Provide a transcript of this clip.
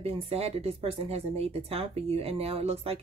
Been sad that this person hasn't made the time for you, and now it looks like